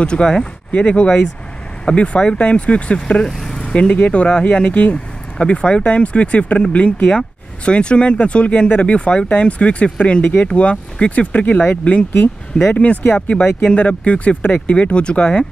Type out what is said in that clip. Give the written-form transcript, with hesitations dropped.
हो चुका है। ये देखो गाइज, अभी 5 times quick shifter indicate हो रहा है, यानी कि अभी 5 times quick shifter blink किया। सो इंस्ट्रूमेंट कंसोल के अंदर अभी 5 times quick shifter indicate हुआ, क्विक शिफ्टर की लाइट ब्लिंक की। That means कि आपकी बाइक के अंदर अब quick shifter activate हो चुका है।